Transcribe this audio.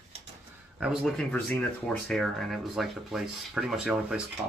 I was looking for Zenith horsehair, and it was like the place, pretty much the only place to pop.